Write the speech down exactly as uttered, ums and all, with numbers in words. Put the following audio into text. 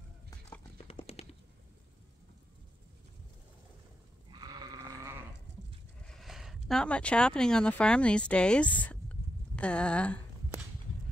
Not much happening on the farm these days. The